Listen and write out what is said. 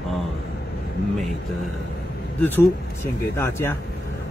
美的日出献给大家。